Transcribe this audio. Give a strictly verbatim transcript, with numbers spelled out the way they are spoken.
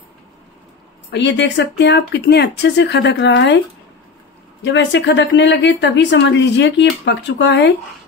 और ये देख सकते हैं आप कितने अच्छे से खदक रहा है। जब ऐसे खदकने लगे तभी समझ लीजिए कि ये पक चुका है।